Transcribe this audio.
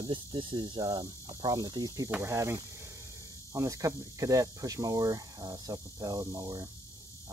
This is a problem that these people were having on this Cadet push mower, self-propelled mower.